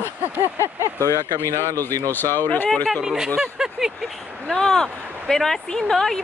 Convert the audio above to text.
Todavía caminaban los dinosaurios por estos rumbos. No, pero así no.